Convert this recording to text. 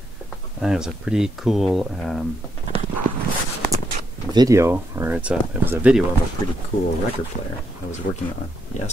It was a pretty cool video, or it was a video of a pretty cool record player I was working on yesterday.